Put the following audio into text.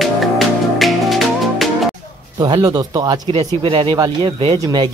तो हेलो दोस्तों, आज की रेसिपी रहने वाली है वेज मैगी।